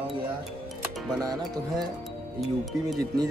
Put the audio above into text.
यार बनाना तो है यूपी में जितनी।